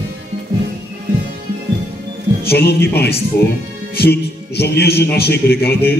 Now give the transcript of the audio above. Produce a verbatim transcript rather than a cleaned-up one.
Szanowni Państwo, wśród żołnierzy naszej brygady